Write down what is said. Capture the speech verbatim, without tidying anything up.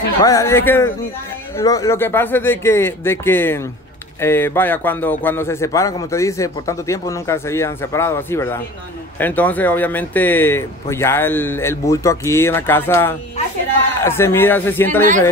Vaya, es que lo, lo que pasa es de que, de que eh, vaya, cuando, cuando se separan, como usted dice, por tanto tiempo nunca se habían separado así, ¿verdad? Sí, no, nunca. Entonces, obviamente, pues ya el, el bulto aquí en la casa se mira, se siente la diferencia.